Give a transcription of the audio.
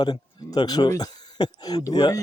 Так що Навіть у дворі.